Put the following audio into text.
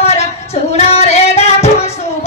ଶୁଣରେ ଦାମ।